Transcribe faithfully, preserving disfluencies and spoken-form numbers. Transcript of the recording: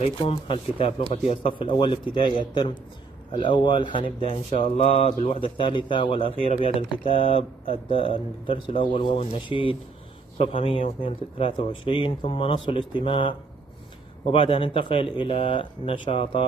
عليكم. هالكتاب لغتي الصف الأول الابتدائي الترم الأول. حنبدأ إن شاء الله بالوحدة الثالثة والأخيرة في هذا الكتاب، الدرس الأول وهو النشيد، صفحة مئة وثلاثة وعشرين، ثم نص الاستماع، وبعدها ننتقل إلى نشاطات.